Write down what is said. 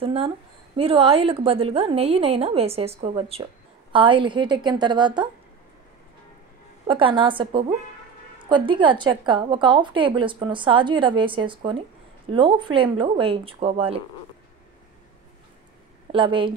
మీరు ఆయిల్కు బదులుగా నెయ్యినైనా వేసేసుకోవచ్చు. ఆయిల్ హీట్ ఎక్కిన తర్వాత ఒక అనాస పువ్వు, కొద్దిగా చెక్క, ఒక half table spoon సాజీరా వేసేసుకొని లో ఫ్లేమ్లో వేయించుకోవాలి. ఇలా.